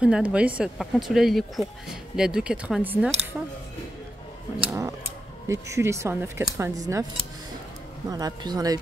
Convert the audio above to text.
Vous voyez, ça, par contre celui-là il est court. Il est à 2,99 €. Voilà. Les pulls ils sont à 9,99 €. Voilà, puis vous en avez.